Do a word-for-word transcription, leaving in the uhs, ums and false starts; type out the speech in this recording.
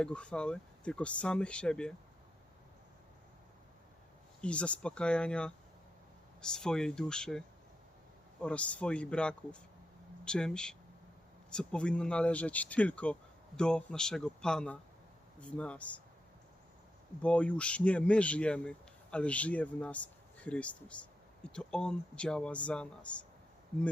Jego chwały, tylko samych siebie i zaspokajania swojej duszy oraz swoich braków czymś, co powinno należeć tylko do naszego Pana w nas. Bo już nie my żyjemy, ale żyje w nas Chrystus. I to On działa za nas. My.